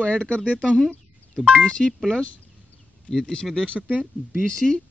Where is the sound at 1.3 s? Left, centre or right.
Centre.